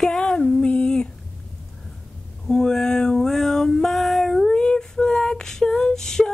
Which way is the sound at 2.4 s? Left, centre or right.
Centre.